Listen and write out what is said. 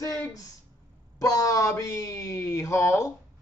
Sigs, Bobby Hull.